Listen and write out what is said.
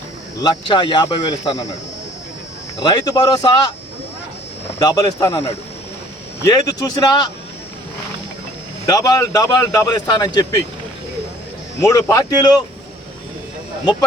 1,50,000 ఇస్తానన్నాడు. రైతు భరోసా డబల్ ఇస్తానన్నాడు. ఏది చూసినా double double double ఇస్తానని చెప్పి మూడు పార్టీలు 30.